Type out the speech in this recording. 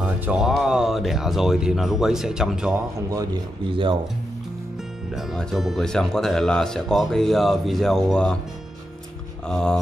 Chó đẻ rồi thì là lúc ấy sẽ chăm chó, không có nhiều video để mà cho mọi người xem. Có thể là sẽ có cái video.